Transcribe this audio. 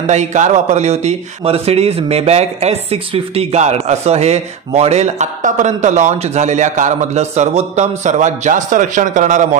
ही car वापरली होती. Mercedes Maybach S650 Guard असं हे मॉडेल आतापर्यंत लॉन्च झालेल्या कारमधलं सर्वोत्तम, सर्वात जास्त रक्षण करणारं मॉडेल.